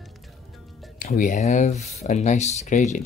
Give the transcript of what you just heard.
We have a nice gradient.